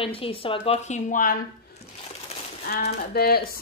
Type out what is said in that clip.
So I got him one. The